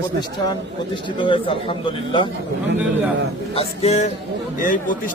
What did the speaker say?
প্রতিষ্ঠান প্রতিষ্ঠিত হয়েছে আলহামদুলিল্লাহ। আজকে এই প্রতিষ্ঠান।